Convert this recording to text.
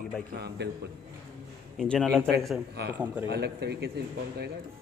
Bike की। हाँ बिल्कुल, इंजन अलग तरह से परफॉर्म करेगा, अलग तरीके से परफॉर्म करेगा।